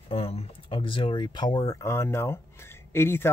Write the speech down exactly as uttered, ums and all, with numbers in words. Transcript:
um, auxiliary power on now. eighty thousand.